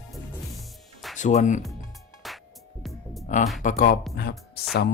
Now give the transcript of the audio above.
ส่วน ประกอบนะครับ